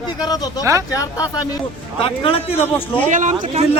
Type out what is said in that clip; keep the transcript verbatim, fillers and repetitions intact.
करत होतो. चार तास आम्ही तात्काळ तिथं बसलो. मीडियाला आमचं काम.